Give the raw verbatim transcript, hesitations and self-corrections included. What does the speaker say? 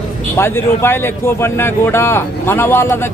పది రూపాయలు ఎక్కువ పడినా కూడా మన వాళ్ళ దగ్గర.